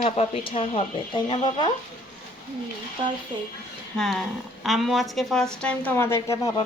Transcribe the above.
ভাপা পিঠা হবে, তাই না বাবা? পারফেক্ট। হ্যাঁ, আম্মু আজকে ফার্স্ট টাইম তোমাদেরকে ভাপা।